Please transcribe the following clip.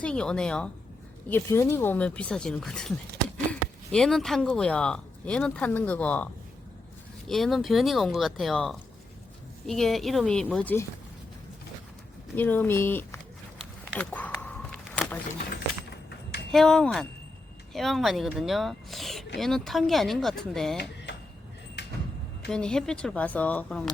색이 오네요. 이게 변이가 오면 비싸지는 것 같은데. 얘는 탄 거고요. 얘는 탔는 거고. 얘는 변이가 온 것 같아요. 이게 이름이 뭐지? 이름이 아이고 안 빠지네. 해왕환. 해왕환이거든요. 얘는 탄 게 아닌 것 같은데. 변이 햇빛을 봐서 그런 것.